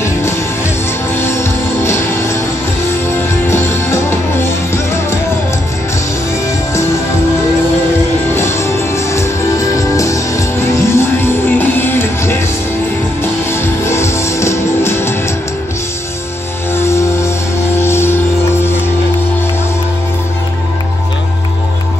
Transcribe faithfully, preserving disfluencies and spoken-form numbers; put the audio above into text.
No, no. You ain't here to catch me.